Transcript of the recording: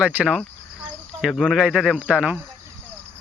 వచ్చినాం. ఇక గునుగు అయితే తెంపుతాను.